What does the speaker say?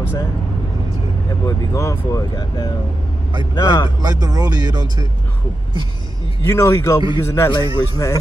I'm saying? That boy be going for it, goddamn. Like the rollie, it don't tick. You know he global using that language, man.